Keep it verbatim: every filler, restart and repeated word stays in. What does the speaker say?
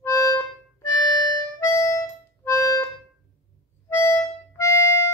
(no speech)